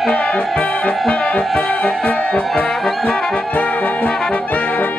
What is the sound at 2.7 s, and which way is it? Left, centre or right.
Brass instrument, centre.